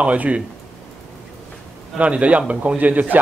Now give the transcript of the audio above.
回去，那你的样本空间就下。